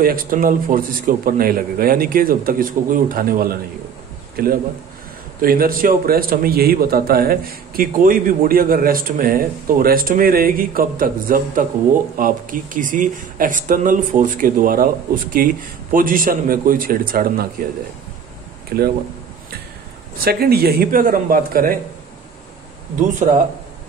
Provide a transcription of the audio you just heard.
External forces के ऊपर नहीं लगेगा, यानी कि जब तक इसको कोई उठाने वाला नहीं होगा। क्लियर बात? तो inertia of rest हमें यही बताता है कि कोई भी बॉडी अगर रेस्ट में है तो रेस्ट में ही रहेगी। कब तक? जब तक वो आपकी किसी एक्सटर्नल फोर्स के द्वारा उसकी पोजीशन में कोई छेड़छाड़ ना किया जाए। क्लियर बात? सेकंड, यहीं पे अगर हम बात करें दूसरा।